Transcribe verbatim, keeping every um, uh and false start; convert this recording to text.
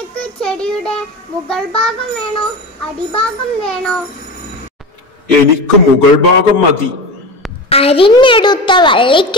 ചെടിയുടെ മുകൾ ഭാഗം വേണോ അടിഭാഗം വേണോ? എനിക്ക് മുകൾ ഭാഗം മതി. അരിഞ്ഞെടുത്ത വള്ളി.